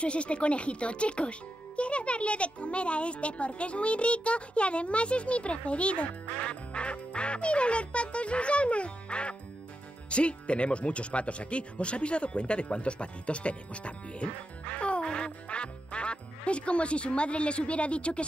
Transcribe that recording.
Es este conejito, chicos. Quiero darle de comer a este porque es muy rico y además es mi preferido. ¡Mira los patos, Susana! Sí, tenemos muchos patos aquí. ¿Os habéis dado cuenta de cuántos patitos tenemos también? Oh. Es como si su madre les hubiera dicho que